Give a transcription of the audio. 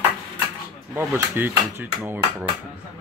Бабочки и крутить новый профиль.